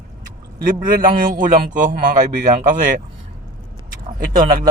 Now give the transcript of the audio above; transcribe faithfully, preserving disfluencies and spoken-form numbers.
Libre lang yung ulam ko, mga kaibigan, kasi ito nagla